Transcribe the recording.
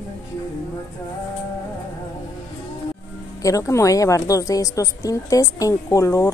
Creo que me voy a llevar dos de estos tintes en color.